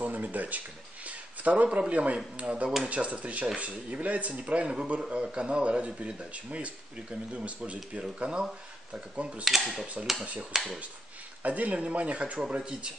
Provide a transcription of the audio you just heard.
Датчиками. Второй проблемой, довольно часто встречающейся, является неправильный выбор канала радиопередачи. Мы рекомендуем использовать первый канал, так как он присутствует абсолютно всех устройств. Отдельное внимание хочу обратить